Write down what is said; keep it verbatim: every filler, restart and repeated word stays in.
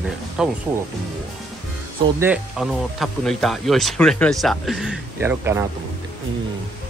ね。多分そうだと思うわ。そうで、あのタップの板用意してもらいました。やろうかなと思って。うん。